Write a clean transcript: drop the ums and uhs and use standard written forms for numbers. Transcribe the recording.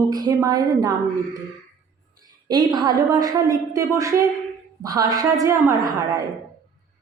মুখে মায়ের নাম নিতে। এই ভালোবাসা লিখতে বসে ভাষা যে আমার হারায়।